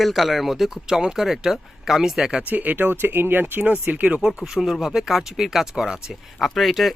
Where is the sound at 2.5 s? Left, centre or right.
Right.